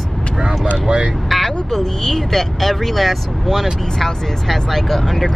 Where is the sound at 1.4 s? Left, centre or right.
Centre.